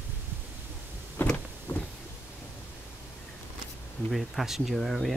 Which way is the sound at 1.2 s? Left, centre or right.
Left.